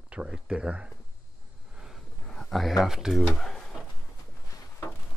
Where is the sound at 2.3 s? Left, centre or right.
Centre.